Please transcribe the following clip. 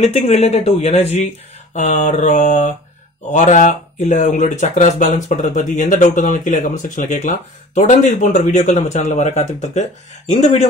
Anything related to energy or aura இல்ல உங்களோட chakras balance பண்றதை பத்தி எந்த டவுட் இருந்தாலும் கீழே கமெண்ட் செக்ஷன்ல கேட்கலாம். தொடர்ந்து இது போன்ற வீடியோக்கள் நம்ம சேனல்ல வர காத்துக்கிட்டு இருக்கு. இந்த வீடியோ.